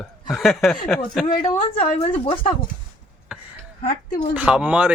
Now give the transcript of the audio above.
ও তুমি এটা বলছো, আমি বলছি বসে থাকো, হাঁটতে বলছি। ঠাম্মার।